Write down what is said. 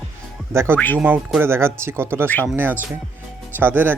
দেখো zoom out করে দেখাচ্ছি কতটা সামনে আছে ছাদের।